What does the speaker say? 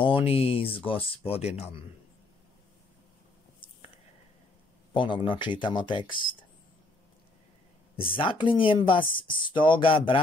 S Gospodinom. Ponovno čitamo tekst. Zaklinjem vas stoga,